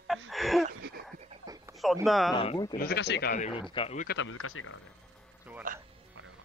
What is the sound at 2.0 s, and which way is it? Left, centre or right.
Speech, centre.